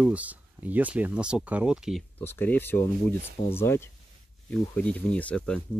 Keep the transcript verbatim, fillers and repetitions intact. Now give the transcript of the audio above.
Плюс, если носок короткий, то, скорее всего, он будет сползать и уходить вниз. Это